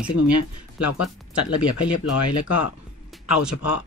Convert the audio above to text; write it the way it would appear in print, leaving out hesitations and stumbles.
ซึ่งตรงนี้เราก็จัดระเบียบให้เรียบร้อย แล้วก็ เอาเฉพาะ